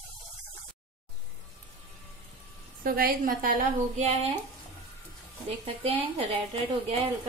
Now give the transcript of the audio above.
So guys, मसाला हो गया है, देख सकते हैं रेड रेड हो गया है हल्का।